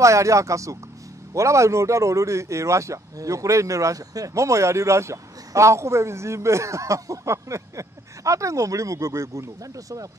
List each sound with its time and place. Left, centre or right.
0.0 s speech: right